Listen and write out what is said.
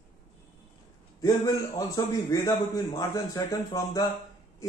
There will also be Veda between Mars and Saturn from the